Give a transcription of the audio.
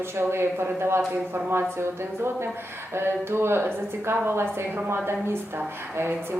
Почали передавати інформацію один з одним, то зацікавилася і громада міста цим.